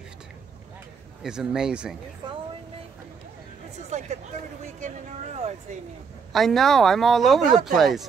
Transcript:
Is amazing. You following me? This is like the third weekend in a row I've seen you. I know, I'm all over the place.